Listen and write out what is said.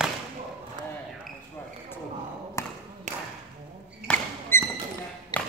Yeah. That's right.